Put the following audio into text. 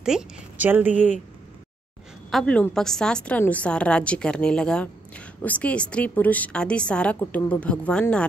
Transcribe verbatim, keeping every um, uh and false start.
चल दिए। अब लुम्पक शास्त्र अनुसार राज्य करने लगा। उसके स्त्री पुरुष आदि सारा कुटुंब भगवान नारायण।